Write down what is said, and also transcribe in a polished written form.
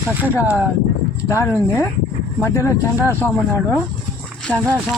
చక్కగా దారి ఉంది. మధ్యలో చంద్రస్వామి ఉన్నాడు. చంద్రస్వామి.